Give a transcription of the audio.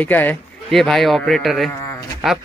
का है, ये भाई ऑपरेटर है। आप।